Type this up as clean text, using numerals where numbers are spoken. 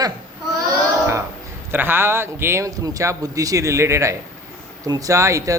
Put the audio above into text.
हां, तर हा गेम तुमच्या बुद्धीशी रिलेटेड आहे. तुमचा इथं.